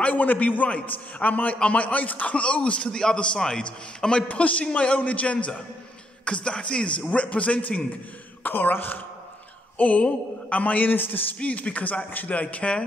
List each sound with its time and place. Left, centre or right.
0.0 s a man's voice: left; by 4.2 s centre
4.3 s a man's voice: left
8.5 s a man's voice: left
9.8 s a man's voice: left
11.3 s a man's voice: left